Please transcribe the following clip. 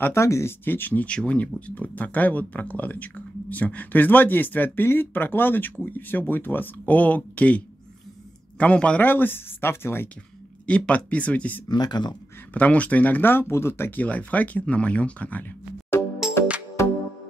А так здесь течь ничего не будет. Вот такая вот прокладочка. Все. То есть два действия: отпилить прокладочку, и все будет у вас окей. Кому понравилось, ставьте лайки и подписывайтесь на канал, потому что иногда будут такие лайфхаки на моем канале.